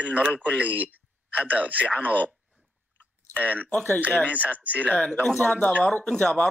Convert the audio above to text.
Nolol kolley hadda fiican oo qiimeyn saas sii Intii hadda abaaru.